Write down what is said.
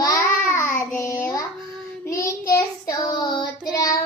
దేవా నీకే స్తోత్రం.